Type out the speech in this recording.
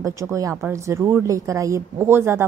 बच्चों को यहाँ पर ज़रूर लेकर आइए, बहुत ज़्यादा।